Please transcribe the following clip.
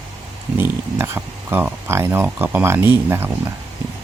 นี่นะครับก็ภายนอกก็ประมาณนี้นะครับผมนะ